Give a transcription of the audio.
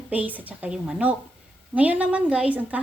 Paste at saka yung manok. Ngayon naman guys, ang